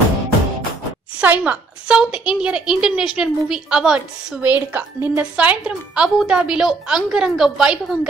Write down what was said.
SIIMA South Indian International Movie Awards వేడుక నిన్న సాయంత్రం అబుదాబిలో అంగరంగ వైభవంగా.